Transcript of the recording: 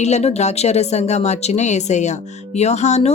నీళ్లను ద్రాక్షారసంగా మార్చిన యేసయ్య. యోహాను.